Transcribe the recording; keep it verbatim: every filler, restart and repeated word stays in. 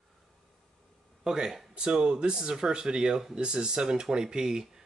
Okay, so this is the first video. This is seven twenty p.